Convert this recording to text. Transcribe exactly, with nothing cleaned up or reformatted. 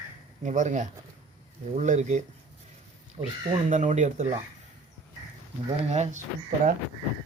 இங்கே பாருங்கள், இது உள்ளே இருக்குது. ஒரு ஸ்பூன் இருந்தால் நோண்டி எடுத்துடலாம். இங்கே பாருங்கள், சூப்பராக.